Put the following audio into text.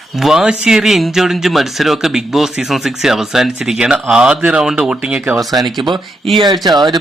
വാശിയേറിയ ഇഞ്ചോടിഞ്ച് മത്സരമൊക്കെ big boss season 6 അവസാനിച്ചിരിക്കുകയാണ്. ആദ്യ റൗണ്ട് വോട്ടിംഗ് ഒക്കെ അവസാനിക്കുമ്പോൾ ഈ ആഴ്ച ആര്